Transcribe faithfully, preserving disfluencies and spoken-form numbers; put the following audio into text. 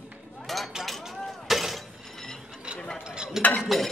Rack, rack. Lift is good.